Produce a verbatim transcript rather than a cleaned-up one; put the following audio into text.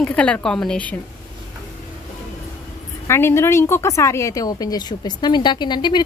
Pink colour combination. And ఇందులో ఇంకొక sorry అయితే ఓపెన్ చేసి చూపిస్తున్నాం. ఇందాక ఏంటంటే మీరు.